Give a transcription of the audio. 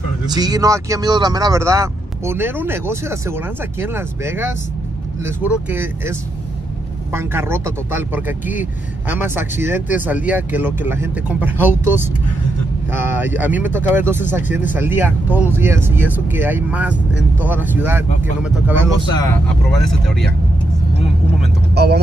Sí, no, aquí, amigos, la mera verdad, poner un negocio de aseguranza aquí en Las Vegas, les juro que es bancarrota total, porque aquí hay más accidentes al día que lo que la gente compra autos. A mí me toca ver 2 accidentes al día, todos los días, y eso que hay más en toda la ciudad que no me toca verlos. Vamos a probar esa teoría. Un momento. Oh, vamos.